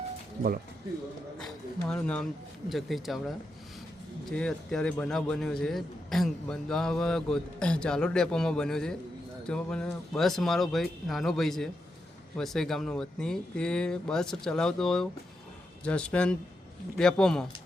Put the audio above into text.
બોલો. મારું નામ જગદીશ ચાવડા. જે અત્યારે બનાવ બન્યો છે, બનાવ ઝાલોદ ડેપોમાં બન્યો છે. તો પણ બસ મારો ભાઈ, નાનો ભાઈ છે, વસઈ ગામનો વતની, તે બસ ચલાવતો જસદણ ડેપોમાં.